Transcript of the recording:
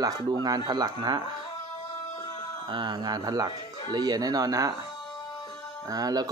ลักดูงานพันหลักนะฮะ งานพันหลักละเอียดแน่นอนนะฮะ แล้ว